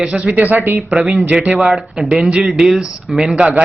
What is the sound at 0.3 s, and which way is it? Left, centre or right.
Speech, right.